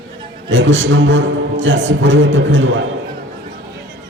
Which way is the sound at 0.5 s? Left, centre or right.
Right.